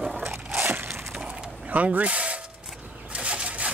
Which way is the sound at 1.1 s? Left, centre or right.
Right.